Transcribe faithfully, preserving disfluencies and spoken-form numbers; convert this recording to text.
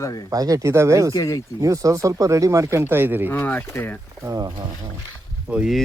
Packet ಇದಾವೆ. KG ಐತಿ. ನೀವು ಸ್ವಲ್ಪ ಸ್ವಲ್ಪ ರೆಡಿ ಮಾಡ್ಕೊಂತ ಇದ್ದೀರಿ. ಹ್ಮ್, ಅಷ್ಟೇ. ಹಾಂ ಹಾಂ ಹಾಂ ಓ ಈ.